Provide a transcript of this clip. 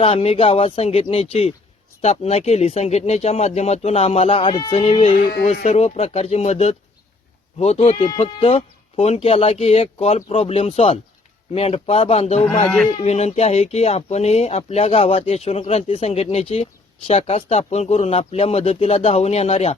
आम्ही गावात संघटनेची स्थापना केली. संघटनेच्या माध्यमातून आम्हाला अडचणीवेळी व सर्व प्रकारची मदत होत होते. फक्त फोन केला की एक call, problem solve. मेंढपाळ बांधव, माझी विनंती आहे की आपणही आपल्या गावात यशवंत क्रांती संघटनेची शाखा स्थापन करून आपल्या मदतीला धावून येणाऱ्या.